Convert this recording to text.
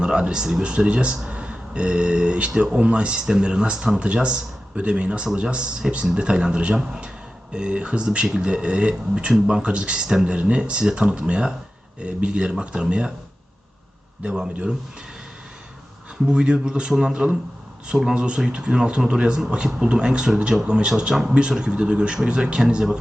Adresleri göstereceğiz. İşte online sistemleri nasıl tanıtacağız, ödemeyi nasıl alacağız, hepsini detaylandıracağım. Hızlı bir şekilde bütün bankacılık sistemlerini size tanıtmaya, bilgilerimi aktarmaya devam ediyorum. Bu videoyu burada sonlandıralım. Sorularınız olursa YouTube videonun altına doğru yazın. Vakit buldum, en kısa sürede cevaplamaya çalışacağım. Bir sonraki videoda görüşmek üzere. Kendinize bakın.